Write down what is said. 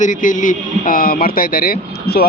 ರೀತಿಯಲ್ಲಿ ಮಾಡ್ತಾ ಇದ್ದಾರೆ. ಸೊ.